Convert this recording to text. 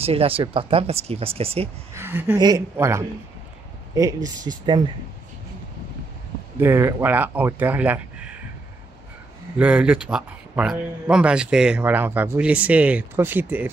Je lâche le portable parce qu'il va se casser. Et voilà. Et le système de, voilà, en hauteur, là, le toit. Voilà. Bon, bah, je vais, voilà, on va vous laisser profiter.